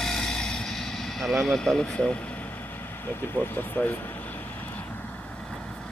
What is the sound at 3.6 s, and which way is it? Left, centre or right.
Speech, left.